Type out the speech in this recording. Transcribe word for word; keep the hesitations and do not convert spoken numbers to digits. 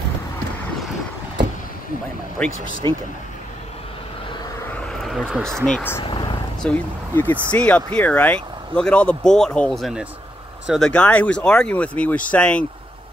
Ooh, man, my brakes are stinking. There's no snakes. So you, you could see up here, right? Look at all the bullet holes in this. So the guy who was arguing with me was saying